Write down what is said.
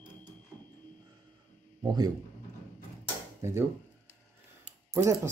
Morreu. Entendeu? Pois é, pessoal.